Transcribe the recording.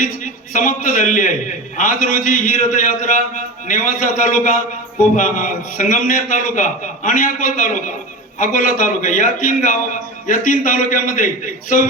समाप्त झालेली आहे. आज रोजी ही रथयात्रा नेवासा तालुका, संगमनेर तालुका आणि अकोला तालुका या तीन तालुक्यामध्ये.